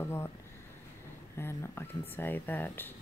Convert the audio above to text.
A lot, and I can say that.